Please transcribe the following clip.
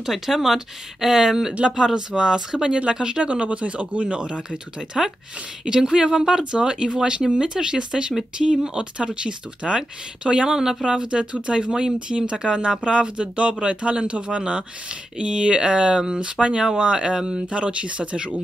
Tutaj temat dla paru z was, chyba nie dla każdego, no bo to jest ogólny orakel tutaj, tak? I dziękuję wam bardzo i właśnie my też jesteśmy team od tarocistów, tak? To ja mam naprawdę tutaj w moim team taka naprawdę dobra, talentowana i wspaniała tarocista też u